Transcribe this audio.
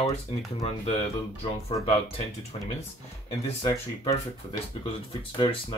And you can run the little drone for about 10 to 20 minutes. And this is actually perfect for this because it fits very snug.